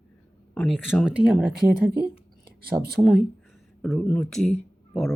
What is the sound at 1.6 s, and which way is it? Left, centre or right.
Speech, right.